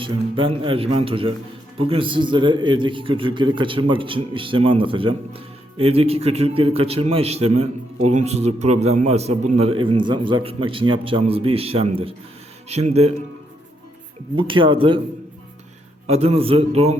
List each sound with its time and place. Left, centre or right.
0.0 s a man's voice: centre
14.3 s a man's voice: centre
16.0 s a man's voice: right